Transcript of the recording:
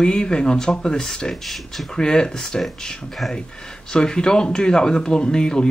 Weaving on top of this stitch to create the stitch, okay? So if you don't do that with a blunt needle,